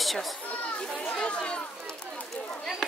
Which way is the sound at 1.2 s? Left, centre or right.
Left.